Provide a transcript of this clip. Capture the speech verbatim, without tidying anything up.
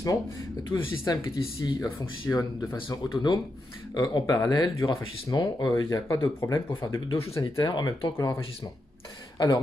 Tout le système qui est ici fonctionne de façon autonome, euh, en parallèle du rafraîchissement. Euh, il n'y a pas de problème pour faire deux choses sanitaires en même temps que le rafraîchissement. Alors,